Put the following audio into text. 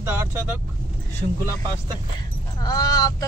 दारचा तक, शिंकुला पास तक। हाँ, आप तो।